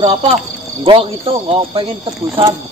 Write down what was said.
Berapa? Enggak gitu, enggak pengen tebusan.